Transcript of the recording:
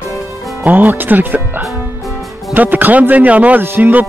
ああ、来た来た。だって完全にあのアジ死んどっ